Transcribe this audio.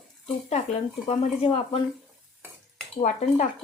तूप टाकलं आणि तुपामध्ये जेव्हा आपण वाटण टाकतो.